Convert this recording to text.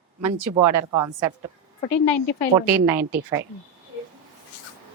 మంచి border concept. 1495. 1495.